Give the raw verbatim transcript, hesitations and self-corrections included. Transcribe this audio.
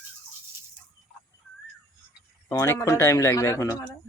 তো অনেকক্ষণ টাইম লাগবে এখনো।